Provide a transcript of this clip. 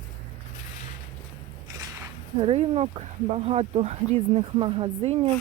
Ринок, багато різних магазинів.